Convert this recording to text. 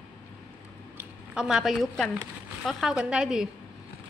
เอามาประยุกต์กัน ก็เข้ากันได้ดี